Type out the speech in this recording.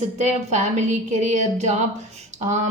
Family, career, job.